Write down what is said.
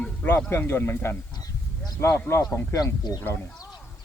รอบเครื่องยนต์เหมือนกัน รอบของเครื่องปลูกเราเนี่ย